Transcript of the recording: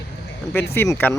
มันเป็นฟิล์มกัน